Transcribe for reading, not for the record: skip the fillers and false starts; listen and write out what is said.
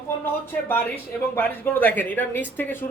সম্পূর্ণ হচ্ছে বারিশ, এবং বারিশগুলো দেখেন এটা নিচ থেকে শুরু।